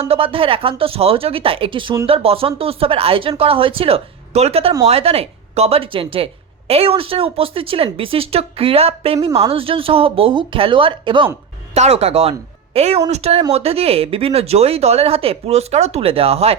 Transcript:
বন্দ্যোপাধ্যায়ের একান্ত সহযোগিতায় একটি সুন্দর বসন্ত উৎসবের আয়োজন করা হয়েছিল কলকাতার ময়দানে কবাডি টেন্টে। এই অনুষ্ঠানে উপস্থিত ছিলেন বিশিষ্ট ক্রীড়াপ্রেমী মানুষজন সহ বহু খেলোয়াড় এবং তারকাগণ। এই অনুষ্ঠানের মধ্যে দিয়ে বিভিন্ন জয়ী দলের হাতে পুরস্কারও তুলে দেওয়া হয়।